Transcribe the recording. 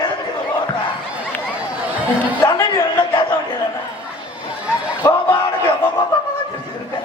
எதுக்கு ஓடுற? தங்கச்சி வேணும்னா கேட்க வேண்டியதுதானே? கோபாலுக்கு. இருக்க.